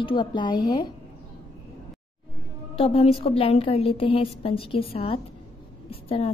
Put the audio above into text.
To apply है। तो अब हम इसको ब्लेंड कर लेते हैं स्पंज के साथ इस तरह।